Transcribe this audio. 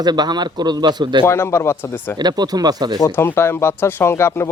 বাহামার ক্রোজ বাছুর দেখেন। কয় নাম্বার বাচ্চা দিছে? এটা প্রথম বাচ্চা দিছে। প্রথম টাইম বাচ্চার সঙ্গে আপনি।